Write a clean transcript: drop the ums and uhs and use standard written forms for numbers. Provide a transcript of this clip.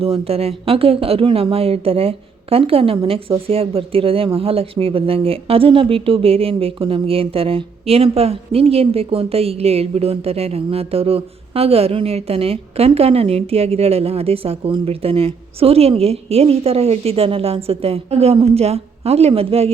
ಅಂತಾರೆ. ಆಗ ಅರುಣ್ ಅಮ್ಮ ಹೇಳ್ತಾರೆ, ಕನಕ ನಮ್ಮ ಮನೆಗೆ ಸೊಸೆಯಾಗಿ ಬರ್ತಿರೋದೇ ಮಹಾಲಕ್ಷ್ಮಿ ಬಂದಂಗೆ, ಅದನ್ನ ಬಿಟ್ಟು ಬೇರೆ ಏನ್ ಬೇಕು ನಮಗೆ ಅಂತಾರೆ. ಏನಪ್ಪ ನಿನ್ಗೇನ್ ಬೇಕು ಅಂತ ಈಗಲೇ ಹೇಳ್ಬಿಡು ಅಂತಾರೆ ರಂಗನಾಥ್ ಅವರು. ಆಗ ಅರುಣ್ ಹೇಳ್ತಾನೆ, ಕನಕ ನನ್ನ ಹೆಂಡತಿಯಾಗಿದ್ದಾಳಲ್ಲ ಅದೇ ಸಾಕು ಅಂದ್ಬಿಡ್ತಾನೆ. ಸೂರ್ಯನ್ಗೆ ಏನ್ ಈ ತರ ಹೇಳ್ತಿದ್ದಾನಲ್ಲ ಅನ್ಸುತ್ತೆ. ಆಗ ಮಂಜ ಆಗ್ಲೇ ಮದ್ವೆ ಆಗಿ.